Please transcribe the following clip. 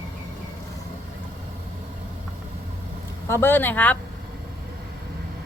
ขอเบอร์หน่อยครับ